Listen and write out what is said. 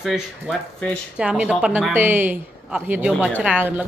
Fish, wet fish. ចាមានតែប៉ុណ្្នឹងទេអត់ហ៊ានយកមកច្រើន។